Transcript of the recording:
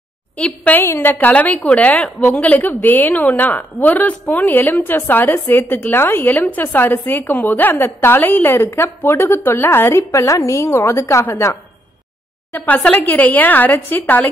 இப்ப இந்த கலவை கூட உங்களுக்கு வேணும்னா ஒரு ஸ்பூன் எலுமிச்சை சாறு சேர்த்துக்கலாம். எலுமிச்சை சாறு சேர்க்கும் போது அந்த தலையில இருக்க பொடுகு தொல்லை அரிப்பெல்லாம் நீங்கும். அதுக்காக தான் இந்த பசலைக்கீரைய அரைச்சி தலை.